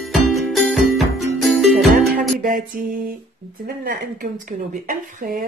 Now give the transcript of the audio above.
سلام حبيباتي، نتمنى انكم تكونوا بألف خير.